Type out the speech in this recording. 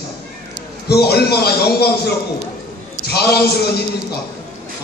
그 얼마나 영광스럽고 자랑스러운 일입니까?